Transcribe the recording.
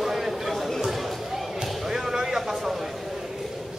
Todavía no lo había pasado bien.